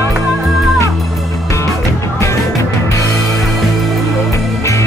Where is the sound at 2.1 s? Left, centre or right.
Left.